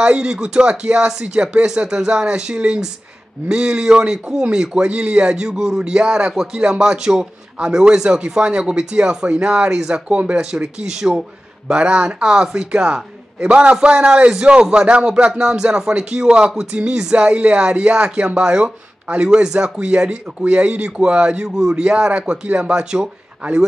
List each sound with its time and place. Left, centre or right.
0.0 s speech: centre
10.0 s speech: right
11.6 s speech: right